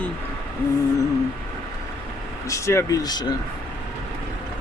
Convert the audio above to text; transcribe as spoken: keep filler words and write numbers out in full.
М, ще більше.